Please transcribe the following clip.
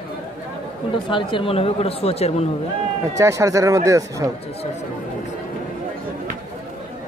কোনটা 4.5 মন হবে, কোনটা 4.25 মন হবে। 4 4.5-এর মধ্যে আছে সব। 4.5।